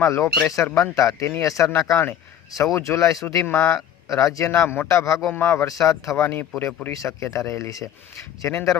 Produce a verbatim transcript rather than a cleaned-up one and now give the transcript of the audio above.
Low pressure બનતા તેની અસરના કારણે ચૌદ જુલાઈ સુધીમાં રાજ્યના મોટા ભાગોમાં વરસાદ થવાની પૂરેપૂરી શક્યતા રહેલી છે. જેની અંદર.